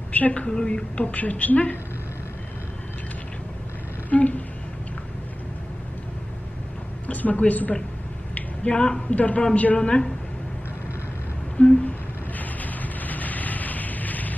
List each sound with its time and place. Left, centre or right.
0.1 s a woman's voice: left
0.5 s a woman's voice: left
1.0 s a woman's voice: left
4.1 s a sound: left
7.1 s a woman's voice: left
8.7 s a woman's voice: centre
9.1 s a woman's voice: left
9.8 s a woman's voice: left
11.5 s a sound: left
12.4 s a sound: left